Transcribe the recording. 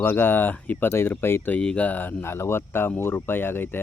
ಅವಾಗ 25 ರೂಪಾಯಿ ಇತ್ತು, ಈಗ 43 ರೂಪಾಯಿ ಆಗೈತೆ.